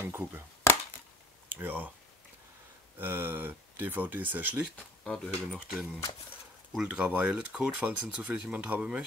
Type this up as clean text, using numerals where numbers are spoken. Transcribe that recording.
Angucke. Ja. DVD sehr schlicht. Ah, do hämmer noch den Ultraviolet Code, falls ihn zufällig jemand habe möcht.